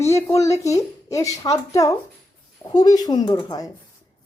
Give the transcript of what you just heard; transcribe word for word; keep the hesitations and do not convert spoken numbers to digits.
গুঁড়িয়ে করলে কি এর স্বাদটাও খুবই সুন্দর হয়।